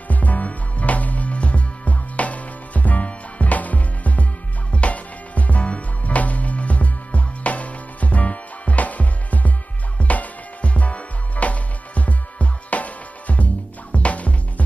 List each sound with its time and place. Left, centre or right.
0.1 s music: left